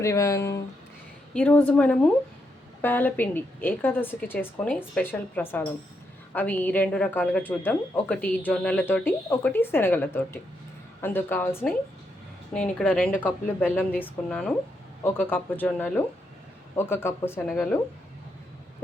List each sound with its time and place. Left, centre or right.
0.0 s speech: centre